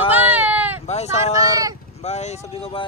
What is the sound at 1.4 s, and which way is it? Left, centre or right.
Speech, centre.